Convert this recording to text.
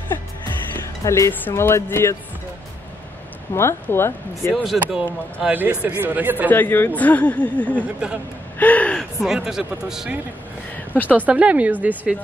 Олеся, молодец. Молодец. Все уже дома, а Олеся все растягивается. Да. Свет уже потушили. Ну что, оставляем ее здесь, Федь?